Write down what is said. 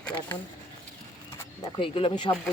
তো এখন দেখো এগুলো আমি সব।